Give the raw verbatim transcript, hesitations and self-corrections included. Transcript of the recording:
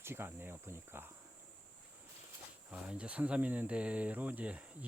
지가 않네요, 보니까. 아, 이제 산삼 있는 대로 이제.